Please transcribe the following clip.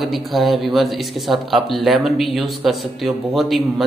दिखा है व्यूअर्स। इसके साथ आप लेमन भी यूज़ कर सकते हो, बहुत ही।